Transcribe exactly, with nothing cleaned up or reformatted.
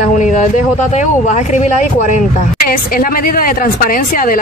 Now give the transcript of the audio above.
Las unidades de J T U vas a escribir ahí cuarenta. Es, es la medida de transparencia de la